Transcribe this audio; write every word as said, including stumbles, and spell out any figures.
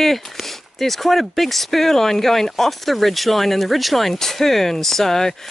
There's quite a big spur line going off the ridge line, and the ridge line turns, so.